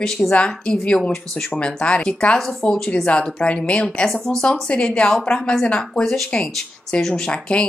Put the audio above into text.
Pesquisar e vi algumas pessoas comentarem que caso for utilizado para alimento, essa função seria ideal para armazenar coisas quentes, seja um chá quente,